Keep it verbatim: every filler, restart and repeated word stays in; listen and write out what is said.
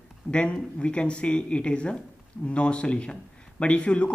then we can say it is a no solution. But if you look